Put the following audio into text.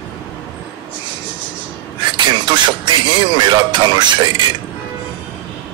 किंतु शक्तिहीन मेरा धनुष है ये।